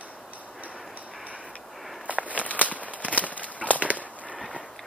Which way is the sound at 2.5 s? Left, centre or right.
Left.